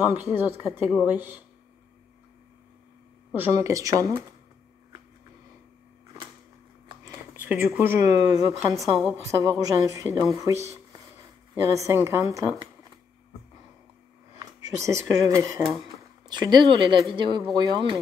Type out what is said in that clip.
Remplis les autres catégories. Je me questionne. Parce que du coup, je veux prendre 100 euros pour savoir où j'en suis. Donc oui, il reste 50. Je sais ce que je vais faire. Je suis désolée, la vidéo est brouillon, mais...